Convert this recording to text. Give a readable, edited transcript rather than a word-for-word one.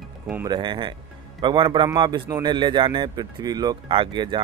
घूम रहे हैं। भगवान ब्रह्मा विष्णु उन्हें ले जाने पृथ्वी लोक आगे जहाँ।